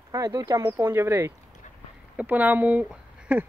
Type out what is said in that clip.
Hai, du-te amu pe unde vrei. Că până amu.